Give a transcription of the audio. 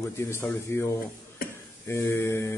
Que tiene establecido.